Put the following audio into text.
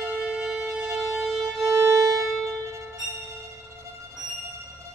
(no speech)